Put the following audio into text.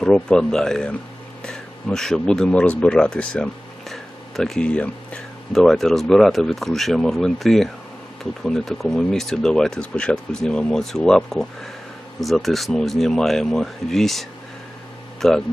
Пропадає. Ну що, будемо розбиратися. Так і є. Давайте розбирати, відкручуємо гвинти. Тут вони в такому місці. Давайте спочатку знімемо цю лапку, затисну, знімаємо вісь. Так.